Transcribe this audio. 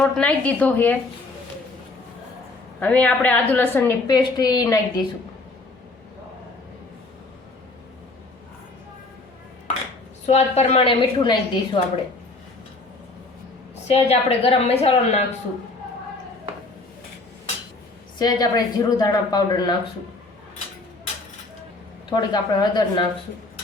લોટ નાખી દીધો છે. હવે આપણે આદુ લસણની પેસ્ટ નાખી દઈશું. સ્વાદ પ્રમાણે મીઠું નાખી દઈશું આપણે. સહેજ આપણે ગરમ મસાલો નાખશું. સહેજ આપણે જીરું ધાણા પાવડર નાખશું. થોડીક આપણે હળદર નાખશું.